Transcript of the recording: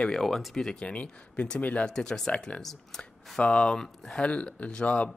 أو antibiotic، يعني بينتمي لل tetracyclines. فهل الجواب؟